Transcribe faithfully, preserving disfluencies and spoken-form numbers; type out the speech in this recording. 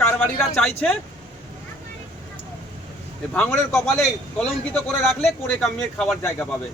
কারবারিরা চাইছে ভাঙড়ের কপালে কলঙ্কিত করে রাখলে করে কামিয়ে খাওয়ার জায়গা পাবে।